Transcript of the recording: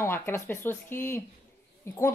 Aquelas pessoas que encontram.